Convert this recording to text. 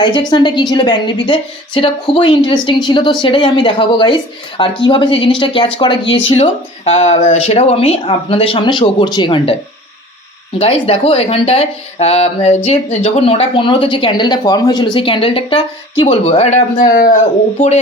Price অ্যাকশানটা কী ছিল bank নিফটিতে, সেটা খুবই ইন্টারেস্টিং ছিল, তো সেটাই আমি দেখাবো গাইস। আর কীভাবে সেই জিনিসটা ক্যাচ করা গিয়েছিল সেটাও আমি আপনাদের সামনে শো করছি এখানটায়। গাইস দেখো, এখানটায় যে যখন 9:15-তে যে ক্যান্ডেলটা ফর্ম হয়েছিল, সেই ক্যান্ডেলটা একটা কী বলবো, একটা উপরে।